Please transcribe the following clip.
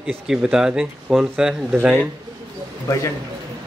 इसकी बता दें कौन सा है डिज़ाइन? भाईजान।